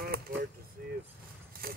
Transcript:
Part to see if.